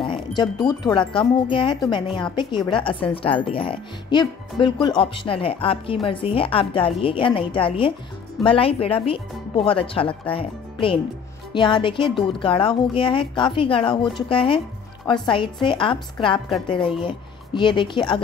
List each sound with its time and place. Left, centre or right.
0.4 s speech: centre
16.4 s a woman's voice: centre
17.6 s speech: centre